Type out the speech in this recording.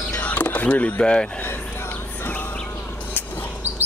It's really bad.